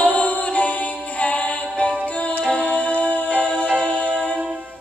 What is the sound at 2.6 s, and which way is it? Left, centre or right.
Music, left.